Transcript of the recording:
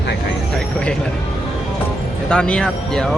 ถ่ายใคร ถ่ายตัวเองเลย เดี๋ยวตอนนี้ครับ เดี๋ยว